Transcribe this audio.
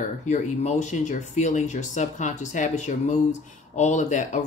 Your emotions, your feelings, your subconscious habits, your moods, all of that.